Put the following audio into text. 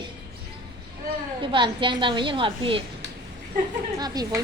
อยู่บ้านเสียงดังได้ยินฮอดพี่ มาพี่บ่